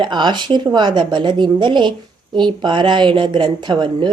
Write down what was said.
ಆಶೀರ್ವಾದ ಬಲದಿಂದಲೇ ಈ ಪಾರಾಯಣ ಗ್ರಂಥವನ್ನು.